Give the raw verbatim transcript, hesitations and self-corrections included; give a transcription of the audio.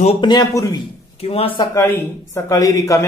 झोपण्यापूर्वी किंवा सकाळी सकाळी रिकाम्या.